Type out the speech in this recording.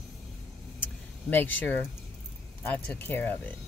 make sure I took care of it.